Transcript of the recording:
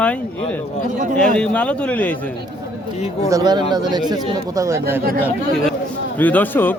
ভাই, মালও তুলে নিয়েছে। পারেন না যেন এক্সেস কোনো কথা কয় না এখন। প্রিয় দর্শক।